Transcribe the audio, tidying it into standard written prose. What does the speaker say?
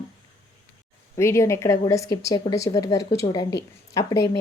వీడియోని ఎక్కడ కూడా స్కిప్ చేయకుండా చివరి వరకు చూడండి. అప్పుడే మీ